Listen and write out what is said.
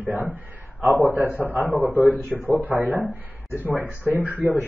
Werden. Aber das hat andere deutliche Vorteile. Es ist nur extrem schwierig.